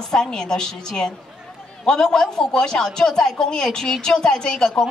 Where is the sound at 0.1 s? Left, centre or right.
Centre.